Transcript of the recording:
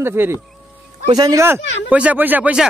नि त फेरि। पैसा निकाल, पैसा पैसा पैसा।